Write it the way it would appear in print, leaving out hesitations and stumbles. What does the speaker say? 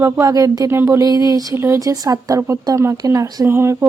বাবু আগের দিনে বলেই দিয়েছিল যে 7টার মধ্যে আমাকে নার্সিংহোমে।